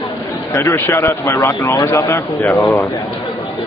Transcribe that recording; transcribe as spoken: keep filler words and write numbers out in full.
Can I do a shout out to my rock and rollers out there? Yeah, hold on.